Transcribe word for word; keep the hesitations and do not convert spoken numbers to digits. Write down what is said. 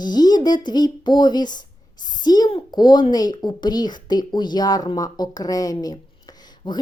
Їде твій повіз, сім коней упріг ти у ярма окремі.